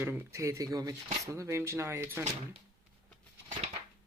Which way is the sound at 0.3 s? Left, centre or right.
Right.